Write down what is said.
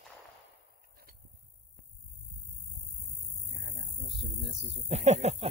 God, that holster messes with my grip.